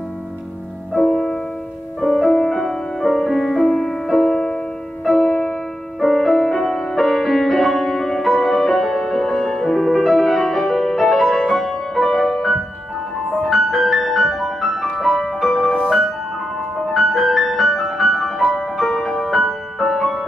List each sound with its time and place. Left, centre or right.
0.9 s music: centre
16.7 s music: centre